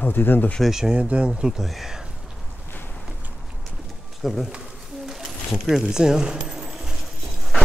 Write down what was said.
Od 1 do 61 tutaj. Dzień dobry. Dziękuję, do widzenia.